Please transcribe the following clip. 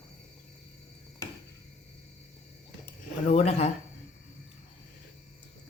พะโล้นะคะ